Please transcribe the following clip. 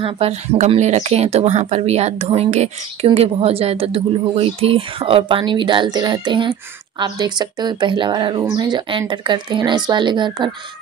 पर गमले रखे हैं तो वहाँ पर भी आज धोएंगे क्योंकि बहुत ज़्यादा धूल हो गई थी और पानी भी डालते रहते हैं। आप देख सकते हो पहला वाला रूम है जो एंटर करते हैं ना इस वाले घर पर।